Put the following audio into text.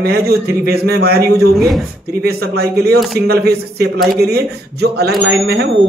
में है जो थ्री फेज में वायर यूज होंगे three phase supply के लिए, और single phase supply के लिए जो अलग लाइन में है वो।